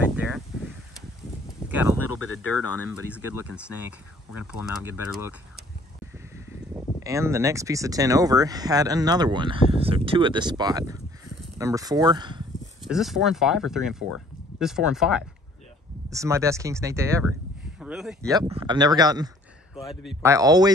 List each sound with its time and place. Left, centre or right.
2.0 s speech: left
7.0 s speech: centre
12.8 s speech: centre